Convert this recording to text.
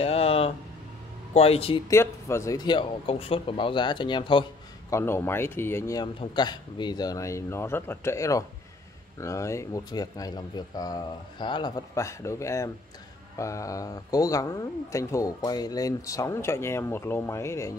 Quay chi tiết và giới thiệu công suất và báo giá cho anh em thôi. Còn nổ máy thì anh em thông cảm vì giờ này nó rất là trễ rồi. Đấy, một việc ngày làm việc khá là vất vả đối với em, và cố gắng tranh thủ quay lên sóng cho anh em một lô máy để anh.